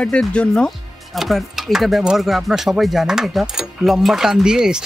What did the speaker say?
এর জন্য আপনার এটা ব্যবহার করে, আপনারা সবাই জানেন, এটা লম্বা টান দিয়ে।